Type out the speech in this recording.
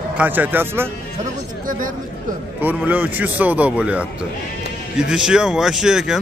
Qancha aytyapsizlar? 43ga bermabdim. 4 million 300 savdo bo'lyapti. Idishi ham vashi ekan.